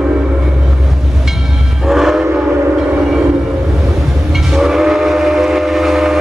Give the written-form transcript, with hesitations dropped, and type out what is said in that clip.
(no speech)